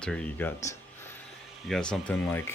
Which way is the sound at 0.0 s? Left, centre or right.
Centre.